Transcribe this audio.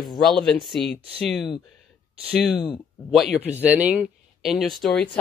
Relevancy to what you're presenting in your storytelling.